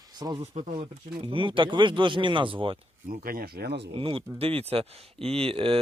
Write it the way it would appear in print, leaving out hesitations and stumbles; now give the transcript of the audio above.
Сразу спитали причину остановки. Я Ну так ви ж вам должні пояснив. назвати. Ну, звісно, я назвав. Ну, дивіться, і.